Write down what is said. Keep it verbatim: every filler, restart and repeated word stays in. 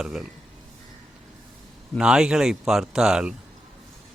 நாய்களை பார்த்தால்.